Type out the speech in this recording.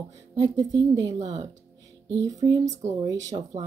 like the thing they loved. Ephraim's glory shall fly.